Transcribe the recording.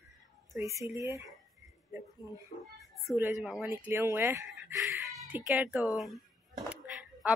तो इसीलिए देखो सूरज मामा निकले हुए हैं, ठीक है। तो।